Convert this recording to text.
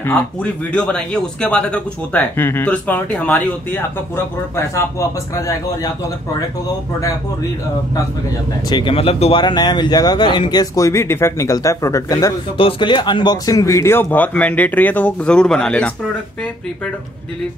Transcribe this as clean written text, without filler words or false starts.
आप पूरी वीडियो बनाइए, उसके बाद अगर कुछ होता है तो रिस्पॉन्सिबिलिटी हमारी होती है, आपका पूरा पूरा पैसा आपको वापस करा जाएगा, और या तो अगर प्रोडक्ट होगा वो प्रोडक्ट आपको ट्रांसफर किया जाता है। ठीक है, मतलब दोबारा नया मिल जाएगा अगर इनकेस कोई भी डिफेक्ट निकलता है प्रोडक्ट के अंदर, तो उसके लिए अनबॉक्सिंग वीडियो बहुत मैंडेटरी है, तो वो जरूर बना लेना। इस प्रोडक्ट पे प्रीपेड।